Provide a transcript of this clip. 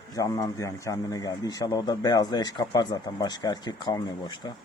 Canlandı yani, kendine geldi. İnşallah o da beyazla eş kapar zaten. Başka erkek kalmıyor boşta.